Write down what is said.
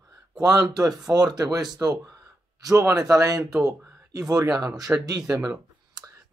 Quanto è forte questo giovane talento ivoriano, cioè ditemelo.